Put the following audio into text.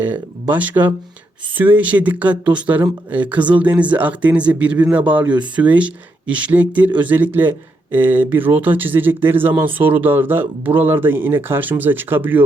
Başka Süveyş'e dikkat dostlarım. Kızıldeniz'i Akdeniz'i birbirine bağlıyor. Süveyş işlektir. Özellikle bir rota çizecekleri zaman sorularda buralarda yine karşımıza çıkabiliyor.